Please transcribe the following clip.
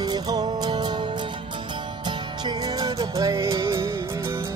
Home to the place.